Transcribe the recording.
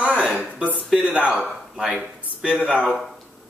Fine, but spit it out. Like, spit it out.